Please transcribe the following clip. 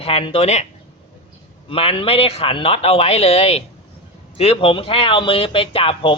แผ่นตัวเนี้ย มันไม่ได้ขันน็อตเอาไว้เลย คือผมแค่เอามือไปจับผม